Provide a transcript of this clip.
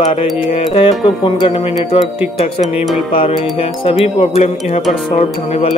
पा रही है, चाहे आपको फोन करने में नेटवर्क ठीक ठाक से नहीं मिल पा रही है, सभी प्रॉब्लम यहाँ पर सॉल्व होने वाला।